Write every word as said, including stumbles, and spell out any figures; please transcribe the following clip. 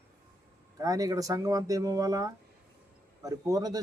కానీ ఇక్కడ సంఘం అంతా ఏమవ్వాలా? పరిపూర్ణత.